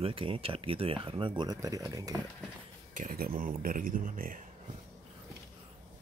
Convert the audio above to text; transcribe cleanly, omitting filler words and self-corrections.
Kayaknya cat gitu ya, karena gue liat tadi ada yang kayak agak memudar gitu, mana ya.